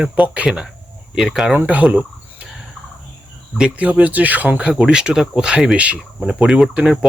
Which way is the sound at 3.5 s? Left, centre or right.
Centre.